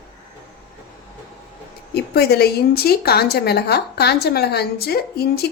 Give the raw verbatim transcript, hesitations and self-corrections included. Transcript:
இப்போ இதில் இஞ்சி, காஞ்ச மிளகாய், காஞ்ச மிளகாய் அஞ்சு, இஞ்சி.